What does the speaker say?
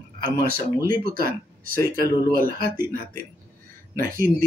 Amang sanglibutan sa ikaluluwalhati natin na hindi.